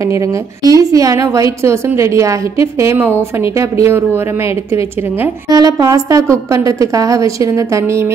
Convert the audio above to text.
பண்ணிடுங்க. ஈஸியான white சோஸும் ready ஆகிட்டு ஃப்ளேமை ஆஃப் பண்ணிட்டு அப்படியே ஒரு ஓரமாக எடுத்து வச்சிருங்க. அதனால் பாஸ்தா குக் பண்ணுறதுக்காக வச்சிருந்த தண்ணியுமே